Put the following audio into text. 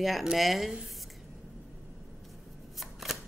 We got mask.